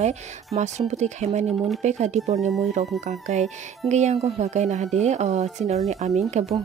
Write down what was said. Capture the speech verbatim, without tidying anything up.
Mushroom puti khaimani muni pekha diporni mui rok hingka kai hingke yang hingka kai nahade chini oroni ami hingke bo.